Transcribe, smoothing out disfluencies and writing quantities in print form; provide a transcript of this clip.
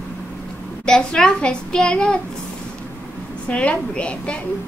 Dasara festival is celebrated.